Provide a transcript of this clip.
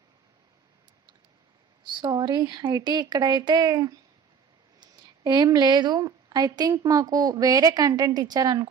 Sorry, IT ఇక్కడైతే ఏం లేదు. I think మాకు వేరే కంటెంట్ ఇచ్చారనుకుంటా.